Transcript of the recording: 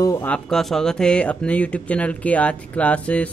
तो आपका स्वागत है अपने YouTube channel के आज क्लासेस।